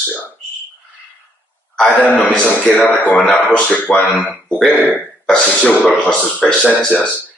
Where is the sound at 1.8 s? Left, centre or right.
Left.